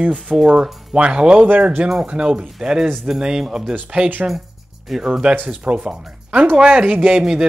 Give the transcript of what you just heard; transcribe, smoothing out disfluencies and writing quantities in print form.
For why, hello there, General Kenobi. That is the name of this patron, or that's his profile name. I'm glad he gave me this.